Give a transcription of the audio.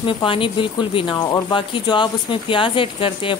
में पानी बिल्कुल भी ना हो। और बाकी जो आप उसमें प्याज ऐड करते हैं।